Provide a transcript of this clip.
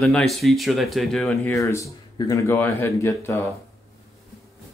The nice feature that they do in here is you're going to go ahead and get